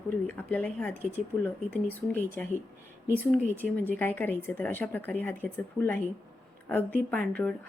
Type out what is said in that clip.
पूर्वी आपल्याला हे हादग्याची फुलं इथे निसून घ्यायची आहे. निसून घ्यायची म्हणजे काय करायचं, तर अशा प्रकारे हादग्याचं फूल आहे, अगदी पांढरट.